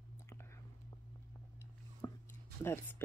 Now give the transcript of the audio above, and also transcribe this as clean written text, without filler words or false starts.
That's